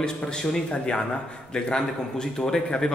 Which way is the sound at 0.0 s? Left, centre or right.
Left.